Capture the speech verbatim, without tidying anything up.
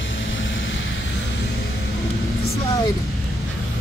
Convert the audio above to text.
It's a slide.